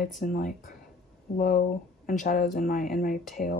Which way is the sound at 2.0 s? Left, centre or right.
Left.